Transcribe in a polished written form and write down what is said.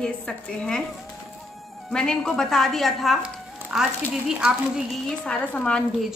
भेज सकते हैं। मैंने इनको बता दिया था आज की दीदी आप मुझे ये सारा सामान भेजो।